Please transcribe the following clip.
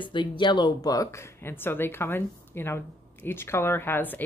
The yellow book, and so they come in, you know, each color has a